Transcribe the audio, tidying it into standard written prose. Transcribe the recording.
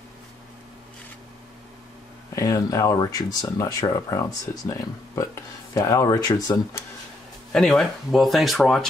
And Al Richardson. Not sure how to pronounce his name, but yeah, Al Richardson. Anyway, well, thanks for watching.